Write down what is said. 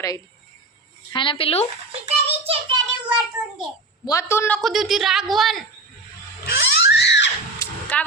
राहील. हाय ना पिल्लू? वतून नको देऊ, ती रागवण. का?